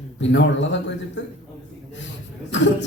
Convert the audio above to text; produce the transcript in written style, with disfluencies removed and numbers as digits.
പിന്നെ ഉള്ളതൊക്കെ വെച്ചിട്ട്.